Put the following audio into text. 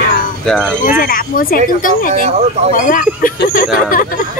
Dạ. Mua xe đạp, mua xe cứng cứng nha chị, bự á. Dạ.